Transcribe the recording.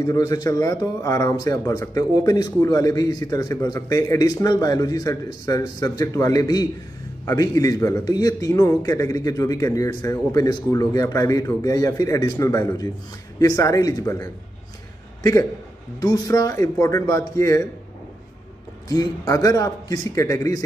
दिनों से चल रहा है, तो आराम से आप भर सकते हैं। ओपन स्कूल वाले भी इसी तरह से भर सकते हैं। Additional biology subject वाले भी अभी एलिजिबल है। तो ये तीनों कैटेगरी के जो भी कैंडिडेट्स हैं, ओपन स्कूल हो गया, प्राइवेट हो गया या फिर एडिशनल बायोलॉजी, ये सारे एलिजिबल हैं। ठीक है। दूसरा इंपॉर्टेंट बात ये है कि अगर आप किसी कैटेगरी से